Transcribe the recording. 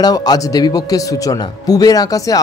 আজ দেবীপক্ষের সূচনা। পূবের আকাশে।